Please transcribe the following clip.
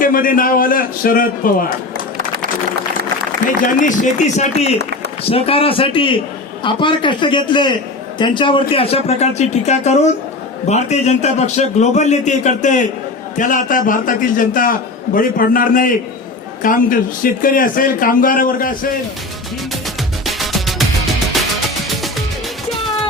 मध्ये नाव आलं शरद पवार. हे ज्यांनी शेतीसाठी, सहकारासाठी अपार कष्ट घेतले, त्यांच्यावरती अशा प्रकारची टीका करून भारतीय जनता पक्ष ग्लोबल नेते करते, त्याला आता भारतातील जनता बळी पडणार नाही. शेतकरी असेल, कामगार वर्ग असेल.